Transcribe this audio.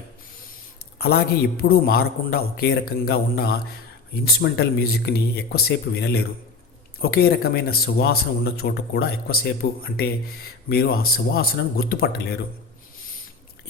అలాగే ఎప్పుడూ మారకుండా ఒకే రకంగా ఉన్న ఇన్స్ట్రుమెంటల్ మ్యూజిక్ని ఎక్కువసేపు వినలేరు. ఒకే రకమైన సువాసన ఉన్న చోట కూడా ఎక్కువసేపు అంటే మీరు ఆ సువాసనను గుర్తుపట్టలేరు.